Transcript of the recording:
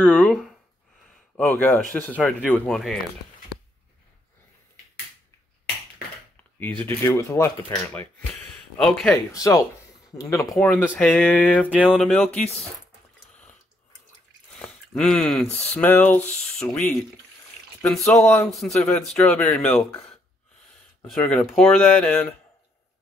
Oh gosh, this is hard to do with one hand. Easy to do with the left, apparently. Okay, so I'm going to pour in this half gallon of Milkies. Smells sweet. It's been so long since I've had strawberry milk. So we're going to pour that in.